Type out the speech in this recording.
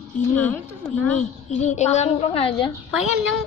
Ini. Yang gampang aja. Pengen yang.